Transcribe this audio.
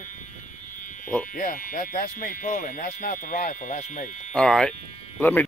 Well, Yeah, that's me pulling. That's not the rifle. That's me. All right. Let me.